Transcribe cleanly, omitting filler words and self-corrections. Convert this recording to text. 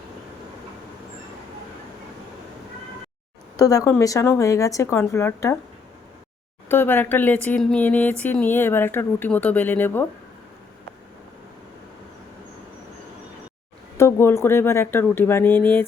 তো দেখো মেশানো হয়ে গেছে কর্নফ্লাওয়ারটা। তো এবার একটা লেচি নিয়ে নিয়েছি, নিয়ে এবার একটা রুটি মতো বেলে নেব। তো গোল করে এবার একটা রুটি বানিয়ে নিয়েছি।